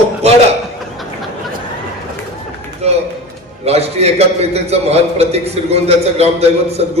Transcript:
पाडा. इथं राष्ट्रीय एकात्मतेचं महान प्रतीक श्रीगोंद्याचं ग्रामदैवत सद्गुरू.